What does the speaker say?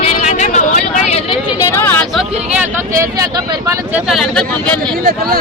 అంటే మా వాళ్ళు కూడా ఎదిరించి నేను వాళ్ళతో తిరిగి, వాళ్ళతో చేసి, వాళ్ళతో పరిపాలన చేసి, వాళ్ళ వెనకాల తిరిగాను నేను.